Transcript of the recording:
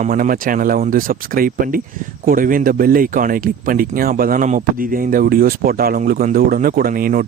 நம்ம சேனலை வந்து சப்ஸ்கிரைப் பண்ணி கூடவே இந்த பெல் ஐக்கானை கிளிக் பண்ணிக்கங்க. அப்போ தான் நம்ம புதிதாக இந்த வீடியோஸ் போட்டாலும் உங்களுக்கு வந்து உடனுக்குடனே.